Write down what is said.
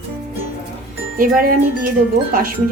এবারে আমি দিয়ে দেবো কাশ্মীরি।